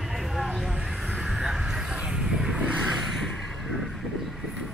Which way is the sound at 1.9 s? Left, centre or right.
Right.